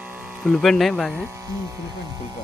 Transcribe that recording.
పులిపండి బాగా.